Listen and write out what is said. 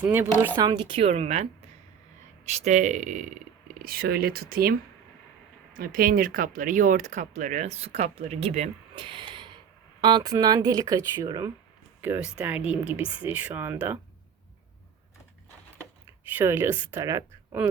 Ne bulursam dikiyorum ben. İşte şöyle tutayım. Peynir kapları, yoğurt kapları, su kapları gibi. Altından delik açıyorum. Gösterdiğim gibi size şu anda. Şöyle ısıtarak. Onu